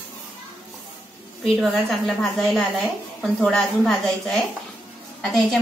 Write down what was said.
पीठ बघा चांगला भाजायला आलाय, पण थोडा अजून भाजायचा आहे. आता याच्या